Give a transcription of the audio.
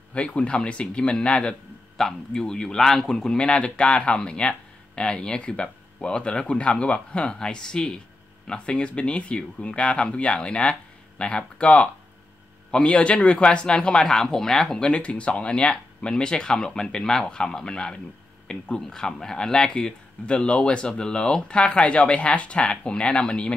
เฮ้ยคุณทำในสิ่งที่มันน่าจะต่ำอยู่ล่างคุณคุณไม่น่าจะกล้าทำอย่างเงี้ยอย่างเงี้ยคือแบบว่าแต่ถ้าคุณทำก็แบบ huh, I see, nothing is beneath you คุณกล้าทำทุกอย่างเลยนะนะครับ ก็พอมี urgent request นั้นเข้ามาถามผมนะ ผมก็นึกถึง 2 อันเนี้ย มันไม่ใช่คำหรอก มันเป็นมากกว่าคำอ่ะ มันมาเป็นกลุ่มคำนะฮะ อันแรกคือ the lowest of the low ถ้าใครจะเอาไป hashtag ผมแนะนำอันนี้